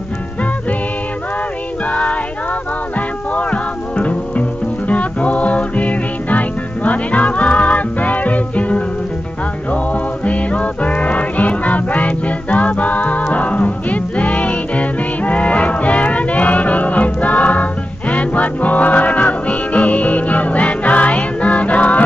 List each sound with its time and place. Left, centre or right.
1.9 s music: left
3.3 s music: left